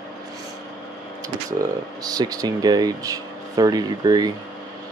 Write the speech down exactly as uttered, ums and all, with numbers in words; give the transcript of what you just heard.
It's a sixteen gauge, thirty degree.